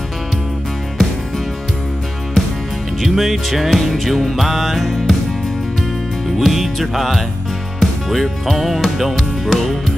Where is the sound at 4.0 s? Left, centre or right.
Centre.